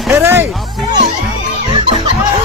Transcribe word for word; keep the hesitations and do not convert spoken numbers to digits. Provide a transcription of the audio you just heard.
Hooray!